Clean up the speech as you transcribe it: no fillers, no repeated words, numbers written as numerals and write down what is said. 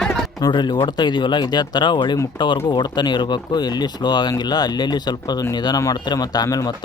ನೋಡ್ರಿ, ಇಲ್ಲಿ ಓಡ್ತಾ ಇದೀವಲ್ಲ, ಇದೇ ಥರ ಹೊಳಿ ಮುಟ್ಟೋವರೆಗೂ ಓಡ್ತಾನೆ ಇರಬೇಕು. ಎಲ್ಲಿ ಸ್ಲೋ ಆಗಂಗಿಲ್ಲ. ಅಲ್ಲಲ್ಲಿ ಸ್ವಲ್ಪ ನಿಧಾನ ಮಾಡ್ತಾರೆ, ಮತ್ತು ಆಮೇಲೆ ಮತ್ತೆ.